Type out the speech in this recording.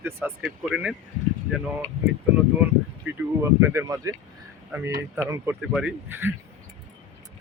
Subscribe করে নেন, যেন নিত্য নতুন ভিডিও আপনাদের মাঝে আমি ধারণ করতে পারি।